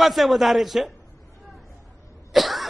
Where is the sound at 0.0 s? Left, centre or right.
Centre.